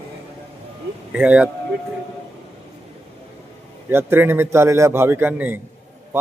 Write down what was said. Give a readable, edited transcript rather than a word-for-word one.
ह्या यात्रेनिमित्त आलेल्या भाविकांनी.